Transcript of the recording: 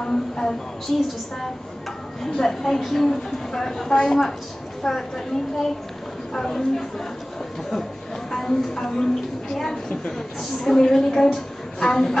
She's just there. But thank you very much for letting me play. Yeah, it's just going to be really good. And.